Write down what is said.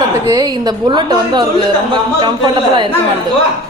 இந்த புல்லட் வந்து அவருக்கு ரொம்ப கம்ஃபர்டபுளாக இருக்க மாட்டேது.